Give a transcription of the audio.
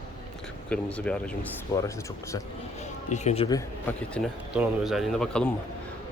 Kıpkırmızı bir aracımız. Bu araç da çok güzel. İlk önce bir paketine, donanım özelliğine bakalım mı?